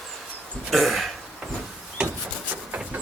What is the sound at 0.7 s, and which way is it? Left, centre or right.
Speech, centre.